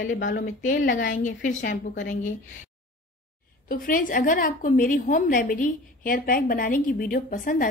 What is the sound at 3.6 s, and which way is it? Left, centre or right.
A woman's voice, left.